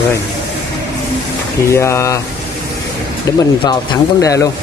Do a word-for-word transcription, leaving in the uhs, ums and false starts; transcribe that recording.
Rồi thì uh, để mình vào thẳng vấn đề luôn.